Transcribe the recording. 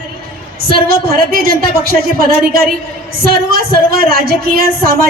सर्व भारतीय जनता पक्षाचे पदाधिकारी, सर्व सर्व राजकीय, सामाजिक.